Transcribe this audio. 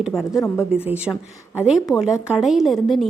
வர்றது ரொம்ப விசேஷம். அதே போல் கடையிலிருந்து.